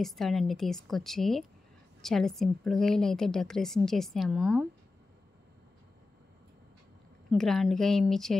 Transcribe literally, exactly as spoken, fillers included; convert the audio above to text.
ఇస్తాడండి తీసుకొచ్చి. చాలా సింపుల్గా ఇలా అయితే డెకరేషన్ చేసాము. గ్రాండ్గా ఏమీ.